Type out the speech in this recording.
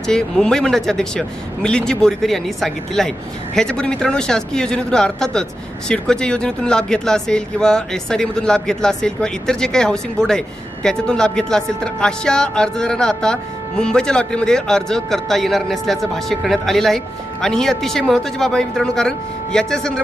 मुंबई मंडळाचे अध्यक्ष मिलिंदजी बोरीकर यांनी सांगितलेलं आहे. ह्याच्यापूर्वी मित्रांनो, शासकीय योजनेतून अर्थातच सिडकोच्या योजनेतून लाभ घेतला असेल किंवा SRA मधून लाभ घेतला असेल किंवा इतर जे काही हाऊसिंग बोर्ड आहे त्याच्यातून लाभ घेतला असेल तर अशा अर्जदारांना आता मुंबईच्या लॉटरीमध्ये अर्ज करता येणार नसल्याचं भाष्य करण्यात आलेलं आहे. आणि ही अतिशय महत्त्वाची बाब आहे मित्रांनो, कारण याच्या संदर्भात.